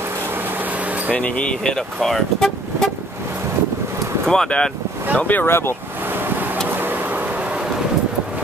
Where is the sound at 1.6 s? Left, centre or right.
Centre.